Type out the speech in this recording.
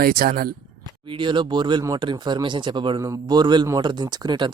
My channel. వీడియోలో borewell motor information చెప్పబడును. Borewell motor దించుకునేటంత.